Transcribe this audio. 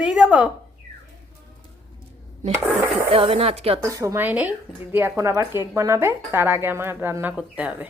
দিয়ে দেবো, খেতে হবে না আজকে, অত সময় নেই। দিদি এখন আবার কেক বানাবে, তার আগে আমার রান্না করতে হবে।